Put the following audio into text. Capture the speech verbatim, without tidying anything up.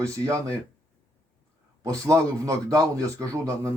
Росіяни послали в нокдаун, я скажу, на, на.